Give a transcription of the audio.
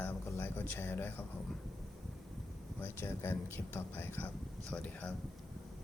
ามกดไลค์กดแชร์ด้วยครับผม ไว้เจอกันคลิปต่อไปครับ สวัสดีครับ